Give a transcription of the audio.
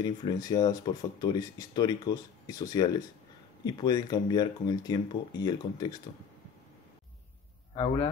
Influenciadas por factores históricos y sociales, y pueden cambiar con el tiempo y el contexto.